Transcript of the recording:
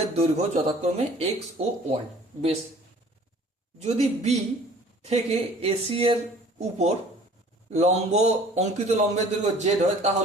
দৈর্ঘ্য যথাক্রমে এক্স ও ওয়াই। বেশ, যদি বি থেকে এসি এর উপর লম্ব অঙ্কিত লম্বের দৈর্ঘ্য জেড হয়, তাহলে।